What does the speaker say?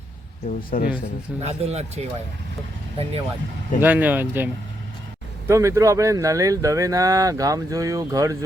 એવું, સરસ સરસ. નાદોલના જ છે એવા. ધન્યવાદ. ધન્યવાદ, જય મા. તો મિત્રો, આપણે નલિન દવેના ગામ જોયું, ઘર.